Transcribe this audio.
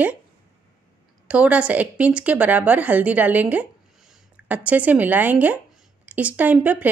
थोड़ा सा एक पिंच के बराबर हल्दी डालेंगे, अच्छे से मिलाएंगे। इस टाइम पे।